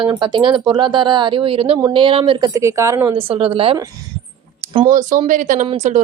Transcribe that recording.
பார்த்தீங்கன்னா, அந்த பொருளாதார அறிவு இருந்து முன்னேறாமல் இருக்கிறதுக்கு காரணம் வந்து சொல்கிறதுல சோம்பேறித்தனம்னு சொல்லிட்டு.